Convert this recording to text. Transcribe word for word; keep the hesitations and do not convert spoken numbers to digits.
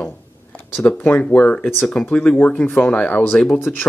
To the point where it's a completely working phone. I, I was able to charge.